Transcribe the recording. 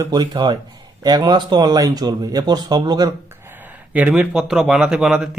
পরীক্ষা হয়, এক মাস তো অনলাইন চলবে। এরপর সব লোকের অ্যাডমিট পত্র বানাতে বানাতে।